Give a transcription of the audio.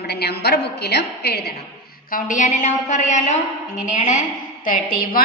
നമ്മുടെ നമ്പർ ബുക്കിലും എഴുതണം. കൗണ്ട് ചെയ്യാൻ എല്ലാവർക്കും അറിയാലോ. എങ്ങനെയാണ്? 31.